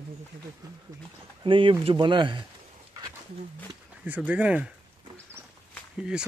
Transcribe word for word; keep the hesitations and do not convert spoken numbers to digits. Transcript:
नहीं, ये जो बना है ये सब देख रहे हैं, ये सब।